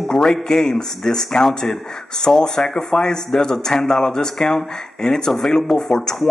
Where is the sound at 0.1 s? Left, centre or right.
Centre.